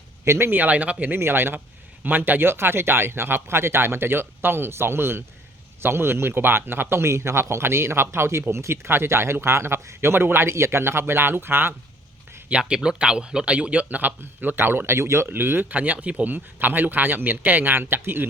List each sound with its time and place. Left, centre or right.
0.3 s speech: right
1.1 s speech: right
12.5 s speech: centre; by 18.3 s right